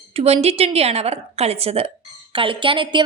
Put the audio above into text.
ട്വന്റി-20യാണ് അവർ കളിച്ചത്. കളിക്കാനെത്തിയ.